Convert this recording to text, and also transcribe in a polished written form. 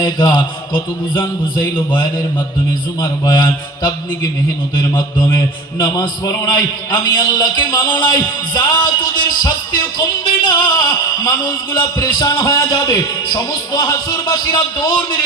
কত বুঝান বুঝাইলো বয়ানের মাধ্যমে, জুমার বয়ান, তাবলীগি মেহনতের মাধ্যমে। নামাজ পড়ো নাই, আমি আল্লাহকে মানো নাই, যা তোদের শাস্তিও কমবে না, মানুষগুলা পরেশান হয়ে যাবে। সমস্ত হাসরবাসীরা দৌড় মেরে।